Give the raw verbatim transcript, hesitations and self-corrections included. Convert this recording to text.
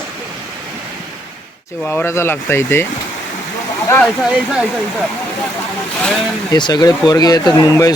ते वावराचा लागता इथे. हे सगळे पोरगे येतात मुंबई.